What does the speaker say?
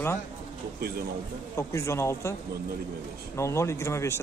Bilan 916 916 0025. 0025.